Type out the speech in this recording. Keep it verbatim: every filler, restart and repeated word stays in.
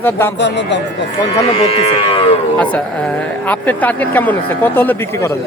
দাম পঞ্চান্ন দাম। পঞ্চান্ন বলতেছে। আচ্ছা, আহ, আপনার টার্গেট কেমন আছে, কত হলে বিক্রি করা যায়?